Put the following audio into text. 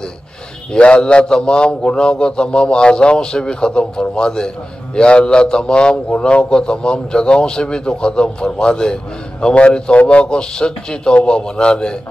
या अल्लाह तमाम गुनाहों को तमाम आज़ाओं से भी ख़त्म फरमा दे। या अल्लाह तमाम गुनाहों को तमाम जगहों से भी तो ख़त्म फरमा दे। हमारी तौबा को सच्ची तौबा बना ले।